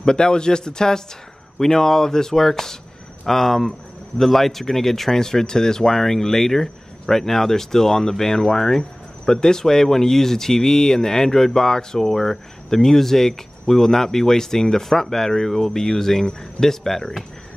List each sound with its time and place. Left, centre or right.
0.0 s speech: centre